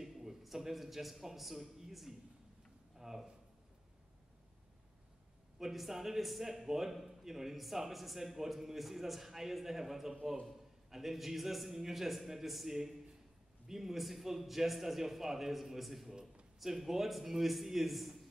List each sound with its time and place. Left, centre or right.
0.0 s a man's voice: centre
5.6 s a man's voice: centre